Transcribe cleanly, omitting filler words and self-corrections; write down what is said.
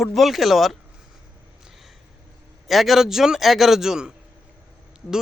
Football খেলোয়াড় 11 জন 11 জন।